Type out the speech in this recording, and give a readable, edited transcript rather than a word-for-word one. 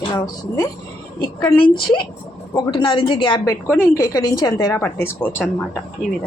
ఇలా వస్తుంది. ఇక్కడ నుంచి 1.5 ఇంచు గ్యాప్ పెట్టుకొని ఇంకా ఇక్కడ నుంచి ఎంతైనా పట్టేసుకోవచ్చు అనమాట ఈ విధంగా.